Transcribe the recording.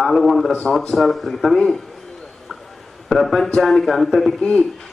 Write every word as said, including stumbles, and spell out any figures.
నాలుగు వందల సంవత్సరాల క్రితమే ప్రపంచానికి అంతటికీ.